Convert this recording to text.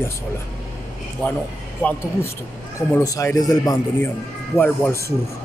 Piazzolla. Bueno, cuánto gusto, como los aires del bandoneón, vuelvo al sur.